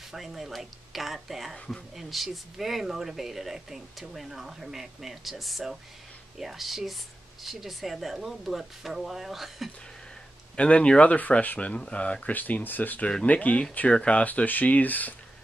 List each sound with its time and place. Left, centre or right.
0.1 s speech: centre
10.5 s speech: left
12.3 s speech: left
13.0 s speech: left
14.2 s speech: left